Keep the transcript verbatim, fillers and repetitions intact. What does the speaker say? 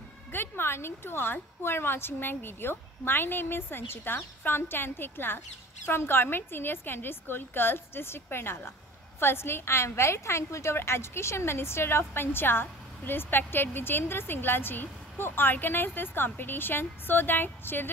Good morning to all who are watching my video. My name is Sanchita from tenth A class from Government Senior Secondary School Girls, District Barnala. Firstly, I am very thankful to our Education Minister of Punjab, respected Vijendra Singla ji, who organized this competition so that children